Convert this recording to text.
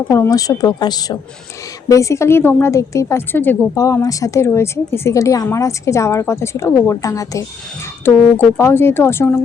ক্রমশ প্রকাশ্য। বেসিক্যালি তোমরা দেখতেই পাচ্ছ যে গোপাও আমার সাথে রয়েছে। বেসিক্যালি আমার আজকে যাওয়ার কথা ছিল গোবরডাঙ্গাতে। তো গোপাও যেহেতু অশোকনগর।